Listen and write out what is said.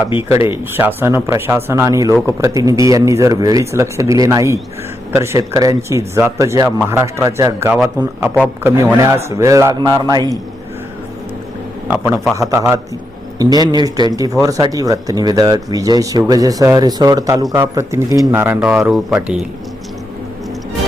बाबीकडे शासन, प्रशासन आणि लोकप्रतिनिधी यांनी जर वेळीच लक्ष दिले नाही तर शेतकऱ्यांची जातच या महाराष्ट्राच्या गावातून आपोआप कमी होण्यास वेळ लागणार नाही. आपण पाहत आहात इंडियन न्यूज 24साठी वृत्तनिवेदक विजय शिवगजेसह रिसोड तालुका प्रतिनिधी नारायणराव आरू पाटील.